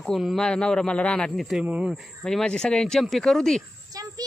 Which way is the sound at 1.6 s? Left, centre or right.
Centre.